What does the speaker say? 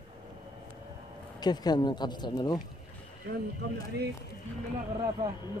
كيف كان من قبل تعملوه؟ كان من قبل يعني يجيب لنا غرافة.